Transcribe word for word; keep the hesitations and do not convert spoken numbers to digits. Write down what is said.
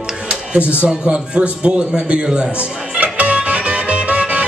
Here's a song called First Bullet Might Be Your Last.